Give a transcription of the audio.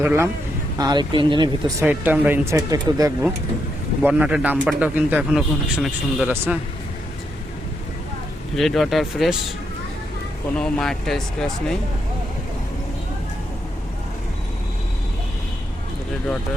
ধরলাম। আর একটু ইঞ্জিনের ভিতর সাইডটা আমরা ইনসাইডটা একটু দেখবো। বন্যাটের ডাম্পারটাও কিন্তু এখনও অনেক অনেক সুন্দর আছে। Red water fresh, কোনো মায়েরটা স্ক্র্যাচ নেই। Red water.